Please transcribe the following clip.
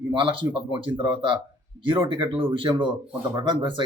ఈ మహాలక్ష్మి పథకం వచ్చిన తర్వాత జీరో టికెట్ల విషయంలో కొంత బ్రటన్.